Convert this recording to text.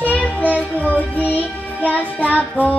Тепле в груди, я с тобой.